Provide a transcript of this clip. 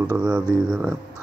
சொல்கிறது அது இதுன்னு.